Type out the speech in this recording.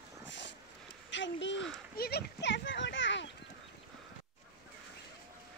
ठंडी। ये देखो कैसे उड़ा है।